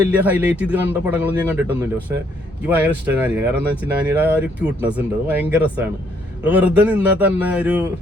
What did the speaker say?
വലിയ ഹൈലൈറ്റ് ചെയ്ത് കണ്ട പടങ്ങളൊന്നും ഞാൻ കണ്ടിട്ടൊന്നുമില്ല. പക്ഷെ എനിക്ക് ഭയങ്കര ഇഷ്ടമാണ് നാനിനെ. കാരണം എന്താ വെച്ചാൽ നാനിയുടെ ആ ഒരു ക്യൂട്ട്നെസ് ഉണ്ട്, അത് ഭയങ്കര രസമാണ്. അത് വെറുതെ നിന്നാൽ തന്നെ ഒരു